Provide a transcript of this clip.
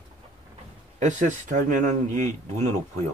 SS 달면은 이 눈으로 보여.